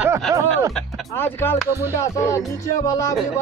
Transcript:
आजकल के मुंडा साला नीचे वाला भी।